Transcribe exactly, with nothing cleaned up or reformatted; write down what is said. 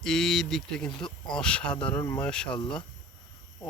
এই দিকটা কিন্তু অসাধারণ, মাশাআল্লাহ।